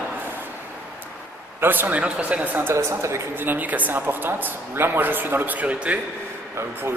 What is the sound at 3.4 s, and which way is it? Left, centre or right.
Speech, right.